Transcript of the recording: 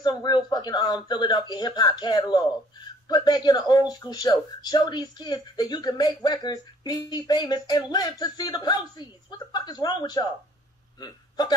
Some real fucking Philadelphia hip hop catalog. Put back in an old school show. Show these kids that you can make records, be famous, and live to see the proceeds. What the fuck is wrong with y'all? Fuck.